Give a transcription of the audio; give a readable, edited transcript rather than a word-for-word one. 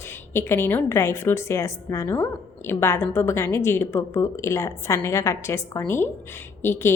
ఇక నేను dry fruits వేస్తున్నాను. బాదం పప్పు కానీ జీడిపప్పు ఇలా సన్నగా కట్ చేసుకొని ఈ.